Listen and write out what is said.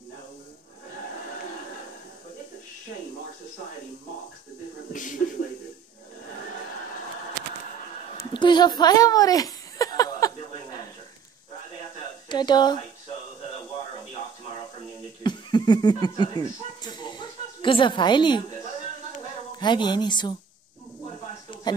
No. But it's a shame our society mocks the differently mutilated. Cosa fai, amore? Building manager. They have to fix Toto. The pipe, so the water will be off tomorrow from noon to 2. That's unacceptable. We're supposed to be Cosa fai lì? Notice. Dai, vieni su. What if I spill